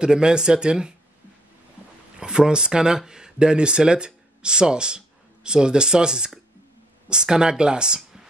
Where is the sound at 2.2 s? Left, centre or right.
Centre.